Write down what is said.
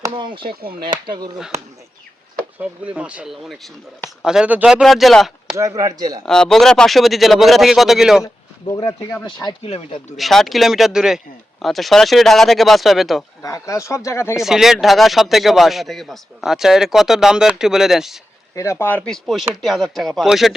কোনো অংশে কম নেই, একটা গরুরও কম নেই, সবগুলি মাশাআল্লাহ অনেক সুন্দর আছে। আচ্ছা, এটা তো জয়পুরহাট জেলা। জয়পুরহাট জেলা, বগুড়ার পার্শ্ববর্তী জেলা। বগুড়া থেকে কত কিলো? বগুড়া থেকে আপনার 60 কিলোমিটার দূরে। 60 কিলোমিটার দূরে। হ্যাঁ। আচ্ছা, সরাসরি ঢাকা থেকে বাস পাবে তো? ঢাকা সব জায়গা থেকে বাস পাবে। সিলেট, ঢাকা সব থেকে বাস। সব জায়গা থেকে বাস পাবে। আচ্ছা, এটা কত দাম দর একটু বলে দেন। এটা পার পিস 65,000 টাকা। 65।